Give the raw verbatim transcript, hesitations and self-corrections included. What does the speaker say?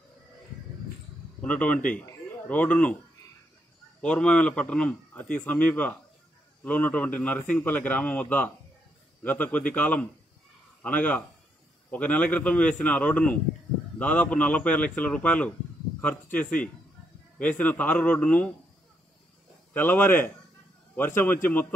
ఉన్నటువంటి రోడ్డును పోరుమామిళ్ల పట్టణం అతి సమీపంలో ఉన్నటువంటి నరసింగపల్లి గ్రామం వద్ద గత కొద్ది కాలం అనగా ఒక నెల క్రితం వేసిన రోడ్డును దాదాపు నలభై లక్షల రూపాయలు ఖర్చు చేసి వేసిన తారు రోడ్డును తెల్లవారే వర్షం వచ్చి మొత్తం.